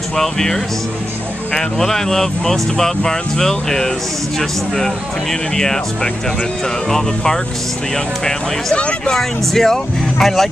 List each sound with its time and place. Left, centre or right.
0.1 s speech: centre
8.7 s speech: left
9.1 s speech: centre